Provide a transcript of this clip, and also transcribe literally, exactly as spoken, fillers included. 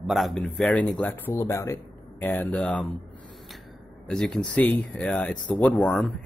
But I've been very neglectful about it. And um, as you can see, uh, it's the woodworm.